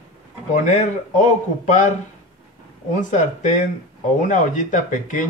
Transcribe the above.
Poner o ocupar un sartén o una ollita pequeña.